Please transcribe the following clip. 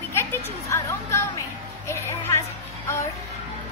We get to choose our own government. It has our.